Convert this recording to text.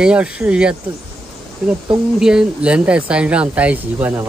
要试一下这个冬天能在山上待习惯的。